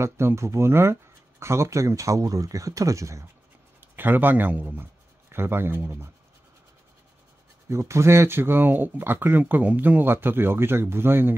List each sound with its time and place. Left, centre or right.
0.0 s speech: right
3.8 s speech: right
7.6 s speech: right